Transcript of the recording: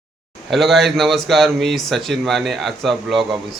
Hello guys, नमस्कार. मी सचिन माने. आजचा blog आपण